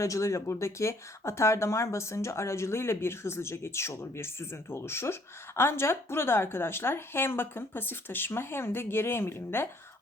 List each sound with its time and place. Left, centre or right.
0.0 s speech: left